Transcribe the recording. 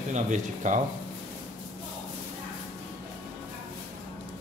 Na vertical.